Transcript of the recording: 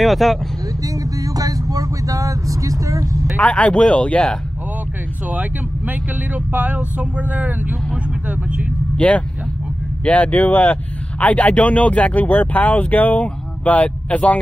Hey, what's up? Do you guys work with that skid steer? I will, yeah. Okay, so I can make a little pile somewhere there and you push with the machine? Yeah. Yeah, okay. Yeah, I do. I don't know exactly where piles go, but as long